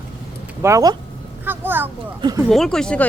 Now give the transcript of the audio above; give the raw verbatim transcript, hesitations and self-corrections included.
뭐라고? 하고하고. 먹을 거 있으니까.